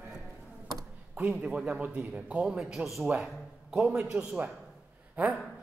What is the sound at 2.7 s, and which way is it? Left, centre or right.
Speech, centre.